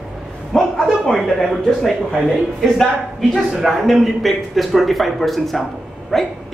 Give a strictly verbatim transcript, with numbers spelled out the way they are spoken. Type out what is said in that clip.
One other point that I would just like to highlight is that we just randomly picked this twenty-five percent sample, right?